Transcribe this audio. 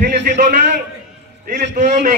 Isi donang, ilitum.